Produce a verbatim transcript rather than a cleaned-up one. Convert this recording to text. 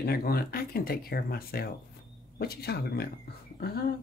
There going, I can take care of myself. What you talking about? Uh-huh.